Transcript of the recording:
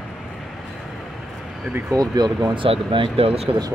It'd be cool to be able to go inside the bank though. Let's go this way.